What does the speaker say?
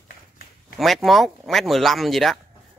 Mét 1, mét 15 gì đó.